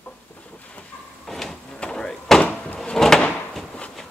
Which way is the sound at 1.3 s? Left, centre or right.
Centre.